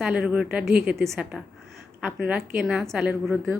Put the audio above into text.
চালের গুঁড়োটা ঢেকেতে ছাটা। আপনারা কেনা চালের গুঁড়ো দিয়েও।